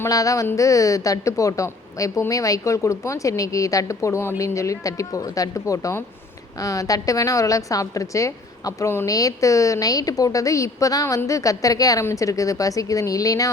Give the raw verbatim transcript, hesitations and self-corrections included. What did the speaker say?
நம்மளாக தான் வந்து தட்டு போட்டோம். எப்போவுமே வைக்கோல் கொடுப்போம். சரி, இன்றைக்கி தட்டு போடுவோம் அப்படின்னு சொல்லி தட்டி போ தட்டு போட்டோம். தட்டு வேணால் ஓரளவுக்கு சாப்பிட்ருச்சு. அப்புறம் நேற்று நைட்டு போட்டது இப்போ தான் வந்து கத்துறக்கே ஆரம்பிச்சிருக்குது, பசிக்குதுன்னு. இல்லைன்னா.